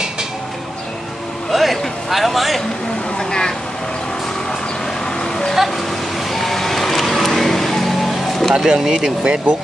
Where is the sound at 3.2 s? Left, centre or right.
Centre.